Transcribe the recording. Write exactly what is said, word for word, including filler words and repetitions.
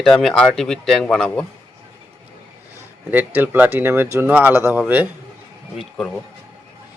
এটা আমি আরটিভির ট্যাঙ্ক বানাবো। রেডটেল প্লাটিনামের জন্য আলাদাভাবে বিট করব।